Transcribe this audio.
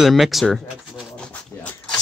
Their mixer. Yeah.